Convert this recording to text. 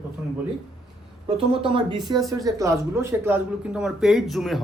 প্রথমে বলি, প্রথমত আমার বিসিএস এর যে ক্লাসগুলো, সেই ক্লাসগুলো কিন্তু আমার পেইড জুমে হয়।